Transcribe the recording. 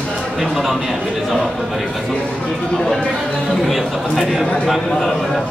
Film बनाउने हामीले जमर्को गरेका छौँ। अब 2 हप्ता पछाडि अब बागडोगराबाट।